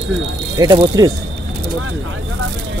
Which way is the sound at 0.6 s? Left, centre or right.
Centre.